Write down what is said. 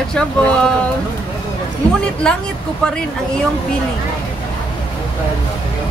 Untouchable. Ngunit langit ko pa rin ang iyong piling.